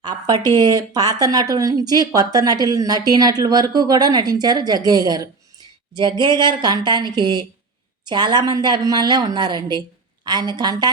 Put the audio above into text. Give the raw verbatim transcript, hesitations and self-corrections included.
అప్పటి పాత నటుల నుంచి కొత్త నటులు నటీనటుల వరకు కూడా నటించారు జగ్గయ్య గారు. జగ్గయ్య గారి కంఠానికి చాలామంది అభిమానులే ఉన్నారండి. ఆయన కంఠానికి.